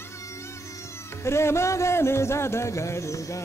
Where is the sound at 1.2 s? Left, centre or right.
Left.